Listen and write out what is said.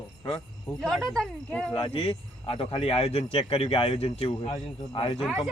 હા? લોડો તને ઘેર. ભૂખ લાગી. આ તો ખાલી આયોજન ચેક કર્યું કે આયોજન કેવું છે. આયોજન જોરદાર. આયોજન.